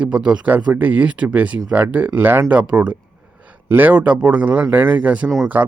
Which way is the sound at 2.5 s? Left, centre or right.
Centre.